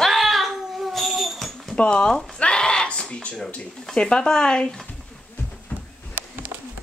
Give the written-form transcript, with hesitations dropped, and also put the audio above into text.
Ball. Speech and OT. Say bye-bye.